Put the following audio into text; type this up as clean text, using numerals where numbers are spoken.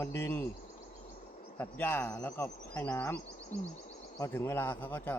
ดิน ตัดหญ้าแล้วก็ให้น้ำ พอถึงเวลาเขาก็จะ